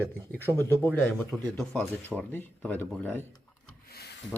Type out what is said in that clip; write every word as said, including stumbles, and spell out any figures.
Якщо ми додаємо туди до фази чорний, давай добавляй.